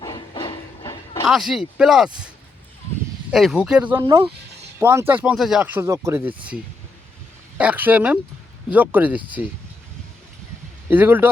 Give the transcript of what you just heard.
80 plus এই হুকের জন্য 50 50 100 যোগ করে দিচ্ছি, 100 mm যোগ করে দিচ্ছি, is equal to.